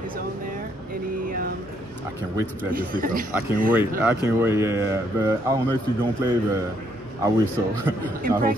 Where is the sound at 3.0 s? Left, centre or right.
Right.